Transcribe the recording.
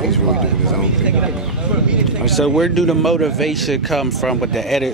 He's really doing his own thing right now. So where do the motivation come from with the edit?